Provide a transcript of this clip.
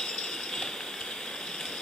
(no speech)